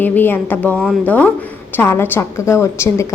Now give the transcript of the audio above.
ఎంత బాగుందో, చాలా చక్కగా వచ్చింది.